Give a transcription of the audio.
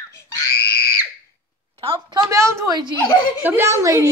Come down, Toy Genie. Come down, lady.